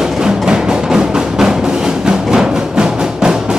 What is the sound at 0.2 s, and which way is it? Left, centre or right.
Music, centre.